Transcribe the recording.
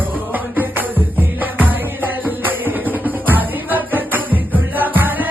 ഓന്റെ കൊലുസിലെ മയിലല്ലേ, പതിമക്കത്തുതിത്തുള്ള.